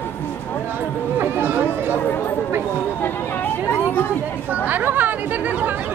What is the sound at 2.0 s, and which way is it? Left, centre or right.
Chatter, left.